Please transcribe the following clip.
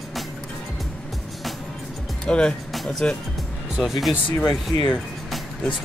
Okay, that's it. So if you can see right here, this